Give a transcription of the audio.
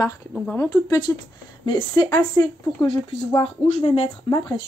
Marque, donc vraiment toute petite, mais c'est assez pour que je puisse voir où je vais mettre ma pression.